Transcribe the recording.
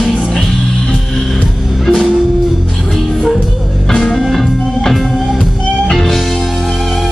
Away from me.